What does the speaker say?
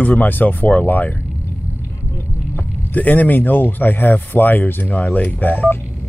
Myself for a liar. The enemy knows I have flyers in my leg bag.